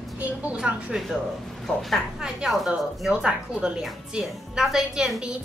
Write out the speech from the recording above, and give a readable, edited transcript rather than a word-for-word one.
拼布上去的口袋，坏掉的牛仔裤的两件。那这一件第一。